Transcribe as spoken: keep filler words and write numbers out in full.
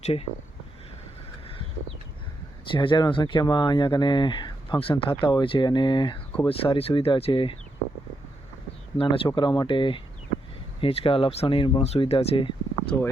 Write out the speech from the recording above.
છે, જે હજારો સંખ્યામાં અહીંયા કને ફંક્શન થતા હોય છે અને ખૂબ જ સારી સુવિધા છે. નાના છોકરાઓ માટે હિંચકા, લપસણીની પણ સુવિધા છે. તો.